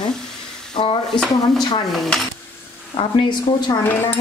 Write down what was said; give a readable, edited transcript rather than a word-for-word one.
और इसको हम छान लेंगे। आपने इसको छान लेना है।